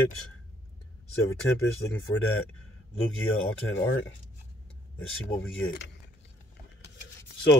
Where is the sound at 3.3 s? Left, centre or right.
Left.